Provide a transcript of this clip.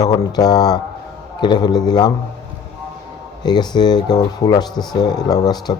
তখন এটা কেটে ফেলে দিলাম। এই গাছে কেবল ফুল আসতেছে এই লাউ গাছটা।